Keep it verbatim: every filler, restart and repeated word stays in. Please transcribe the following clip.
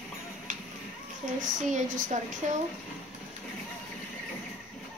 Okay, see, I just got a kill.